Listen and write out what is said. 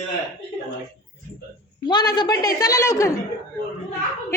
मोनाचा birthday, चला लवकर.